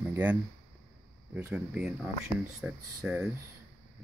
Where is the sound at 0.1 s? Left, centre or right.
Centre.